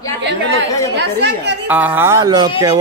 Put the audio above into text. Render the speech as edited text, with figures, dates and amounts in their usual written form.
Ajá, lo que